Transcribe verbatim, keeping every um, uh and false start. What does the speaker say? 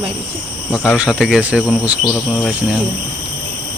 বাইরেছে। বা কারোর সাথে গেছে, কোনো খোঁজখবর আপনারা পাইছেন?